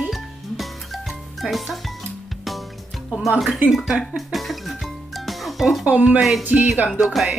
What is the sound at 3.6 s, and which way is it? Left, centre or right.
Speech, centre.